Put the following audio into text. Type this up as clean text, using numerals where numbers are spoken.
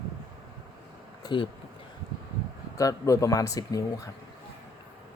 คือ ก็โดยประมาณ 10 นิ้วครับ